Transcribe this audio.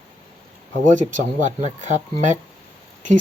Power 12 วัตต์นะครับ Max ที่